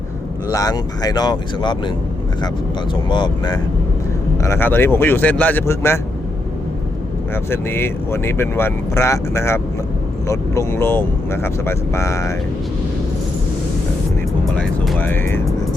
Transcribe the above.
ล้างภายนอกอีกสักรอบหนึ่งนะครับ ก่อนส่งมอบนะ เอาละครับตอนนี้ผมก็อยู่เส้นราชพฤกษ์นะครับเส้นนี้วันนี้เป็นวันพระนะครับ รถโล่งๆนะครับ สบายๆวันนี้พวงมาลัยสวย